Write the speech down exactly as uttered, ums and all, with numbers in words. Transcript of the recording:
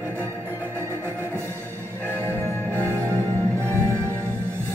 (no speech)